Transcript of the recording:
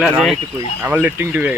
আমি একটু কই, আমার লেট্রিন ডুবে।